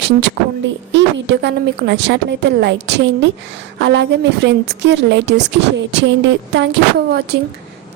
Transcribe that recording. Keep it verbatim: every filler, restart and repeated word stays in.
రక్షించుకోండి. ఈ వీడియో కన్నా మీకు నచ్చినట్లయితే లైక్ చేయండి. అలాగే మీ ఫ్రెండ్స్కి, రిలేటివ్స్కి షేర్ చేయండి. Thank you for watching.